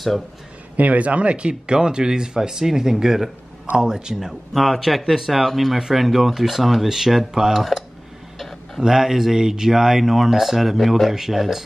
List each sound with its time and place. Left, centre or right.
0.7 s speech: right
1.5 s speech: right
4.6 s speech: centre
7.5 s speech: centre
8.4 s a sound: centre
8.8 s speech: centre